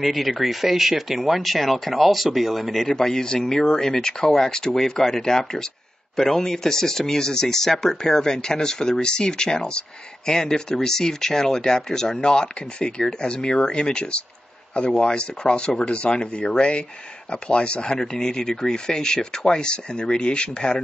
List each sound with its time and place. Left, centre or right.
0.0 s speech: centre
2.8 s speech: centre
17.9 s speech: centre